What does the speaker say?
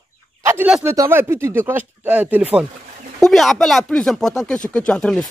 Quand tu laisses le travail et puis tu décroches le téléphone. Ou bien appel est plus important que ce que tu es en train de faire.